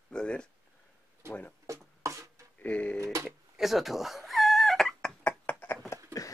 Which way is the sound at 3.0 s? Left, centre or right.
Right.